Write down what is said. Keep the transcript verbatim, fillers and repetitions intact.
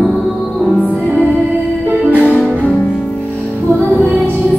Сонце, понад вечір.